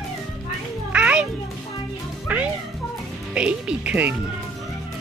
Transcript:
Baby Kirby.